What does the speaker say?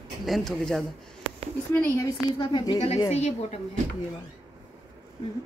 Length होगी ज़्यादा। इसमें नहीं है अभी स्लीव का फैब्रिक अलग से, ये बॉटम है। ये वाला।